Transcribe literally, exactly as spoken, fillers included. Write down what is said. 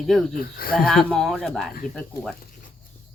ดื้อสิไปหาหมอได้บาดสิไปกวด.